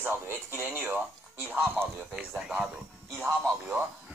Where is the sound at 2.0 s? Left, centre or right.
Centre.